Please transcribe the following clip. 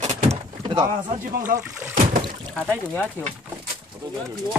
呢度。啊，山豬幫手。下低仲有一條。